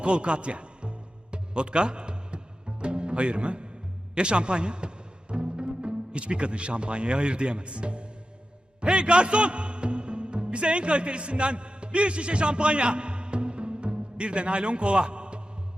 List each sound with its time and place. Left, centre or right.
0.0 s music: right
5.3 s a man's voice: right